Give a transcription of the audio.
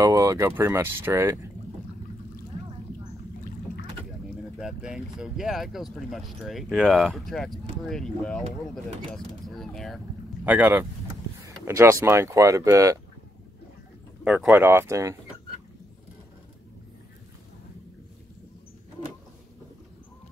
Will it go pretty much straight? Yeah, I'm aiming at that thing. So yeah, it goes pretty much straight. Yeah. It tracks pretty well. A little bit of adjustments here and there. I gotta adjust mine quite a bit, or quite often.